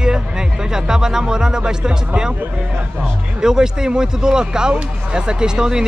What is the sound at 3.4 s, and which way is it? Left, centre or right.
Speech, centre.